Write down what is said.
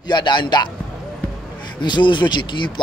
Yadanda, Mzuzu, Chitipa.